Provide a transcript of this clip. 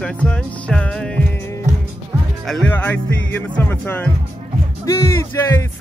Sunshine. A little iced tea in the summertime. DJ.